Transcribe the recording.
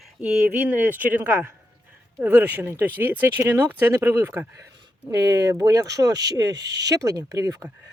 І він з черенка вирощений. Тобто цей черенок — це не прививка. Бо якщо щеплення, прививка,